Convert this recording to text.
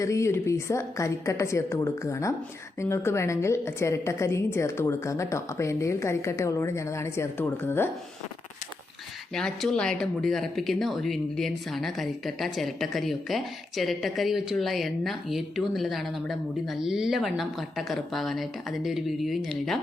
ചെറിയൊരു പീസ് കരിക്കട്ട ചേർത്ത് കൊടുക്കുകയാണ്. നിങ്ങൾക്ക് വേണമെങ്കിൽ ചിരട്ടക്കരിയും ചേർത്ത് കൊടുക്കാം കേട്ടോ. അപ്പോൾ എന്റെ കയ്യിൽ കരിക്കട്ട ഉള്ളതുകൊണ്ട് ഞാനതാണ് ചേർത്ത് കൊടുക്കുന്നത്. നാച്ചുറലായിട്ട് മുടി കറപ്പിക്കുന്ന ഒരു ഇൻഗ്രീഡിയൻസ് ആണ് കരിക്കട്ട, ചിരട്ടക്കരിയൊക്കെ. ചിരട്ടക്കരി വെച്ചുള്ള എണ്ണ ഏറ്റവും നല്ലതാണ് നമ്മുടെ മുടി നല്ലവണ്ണം കട്ടക്കറുപ്പാകാനായിട്ട്. അതിന്റെ ഒരു വീഡിയോയും ഞാനിടാം.